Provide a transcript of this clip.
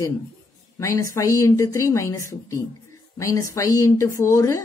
Minus 5 into 3 minus 15, minus 5 into 4.